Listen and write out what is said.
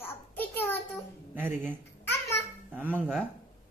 ಯಾರಿಗೆ? ಅಮ್ಮಂಗ?